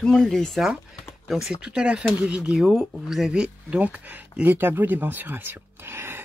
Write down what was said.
Tout le monde les a. Donc c'est tout à la fin des vidéos, vous avez donc les tableaux des mensurations.